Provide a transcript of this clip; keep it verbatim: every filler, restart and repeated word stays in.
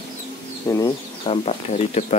Ini tampak dari depan.